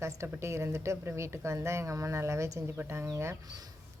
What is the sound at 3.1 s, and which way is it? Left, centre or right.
Speech, right.